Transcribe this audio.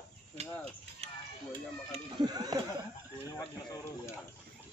Sehat. Buaya makan dinosaurus. Buaya makan dinosaurus. Iya.